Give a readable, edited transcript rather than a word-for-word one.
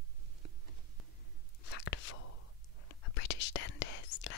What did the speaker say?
Fact 4. A British dentist